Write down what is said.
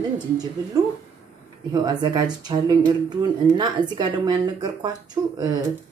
ዝንጅብሉ ይኸው አዘጋጅቻለሁኝ እርዱን። እና እዚህ ጋር ደግሞ ያልነገርኳችሁ።